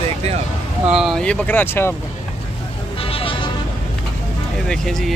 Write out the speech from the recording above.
देखते हैं आप। हाँ, ये बकरा अच्छा है आपका। ये देखें जी।